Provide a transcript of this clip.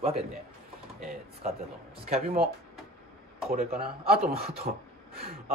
分けて、使ってたと思います。キャビもこれかな。あと。